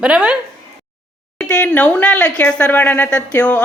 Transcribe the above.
બરાબર? તે નવના લખ્યા સરવાળાના તથ્યો.